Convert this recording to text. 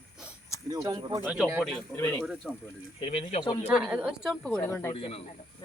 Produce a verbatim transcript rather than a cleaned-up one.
ചൊമ്പൊടിക്കും തിരുമേനി. ഒരു ചുമപ്പ്. തിരുമേനി ചൊമ്പൊടി. ആ, ഒരു ചുമപ്പ് കൂടി കൊണ്ടാക്കി.